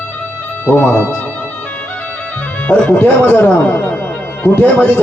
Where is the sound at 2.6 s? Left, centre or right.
Left.